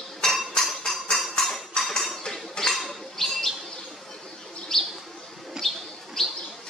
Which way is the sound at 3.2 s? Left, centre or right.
Centre.